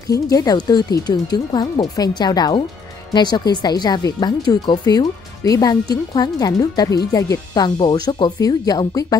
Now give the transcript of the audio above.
Khiến giới đầu tư thị trường chứng khoán một phen chao đảo. Ngay sau khi xảy ra việc bán chui cổ phiếu, Ủy ban Chứng khoán Nhà nước đã hủy giao dịch toàn bộ số cổ phiếu do ông Quyết bán.